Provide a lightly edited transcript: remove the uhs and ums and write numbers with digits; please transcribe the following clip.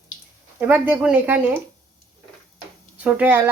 এবার দেখুন এখানে ছোটো এলাচ।